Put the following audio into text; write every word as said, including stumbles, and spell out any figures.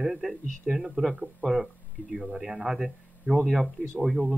De işlerini bırakıp bırakıp gidiyorlar. Yani hadi yol yaptıysa o yolun.